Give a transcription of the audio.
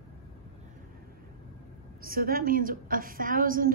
So that means 1,000